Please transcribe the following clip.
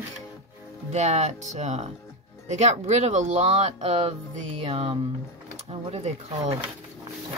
That they got rid of a lot of the, oh, what are they called?